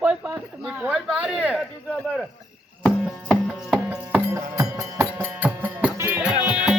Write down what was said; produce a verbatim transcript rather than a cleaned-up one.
போய் பார்க்கட்டுமா? நீ போய் பாரு. பாரு.